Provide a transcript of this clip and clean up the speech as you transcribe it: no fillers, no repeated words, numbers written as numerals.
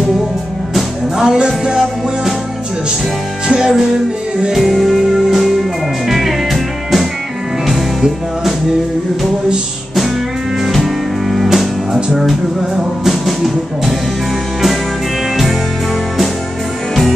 And I let that wind just carry me along. Could not hear your voice. I turned around, you were gone.